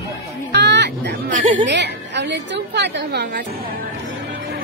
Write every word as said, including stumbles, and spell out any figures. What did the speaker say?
Ah, ma ne, au le chung pha ta ma nga.